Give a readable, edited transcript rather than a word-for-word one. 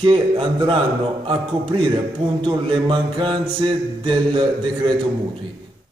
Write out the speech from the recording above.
Che andranno a coprire appunto le mancanze del decreto mutui.